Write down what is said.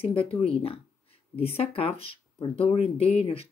Mbeturina. Disa kafshë përdorin deri në.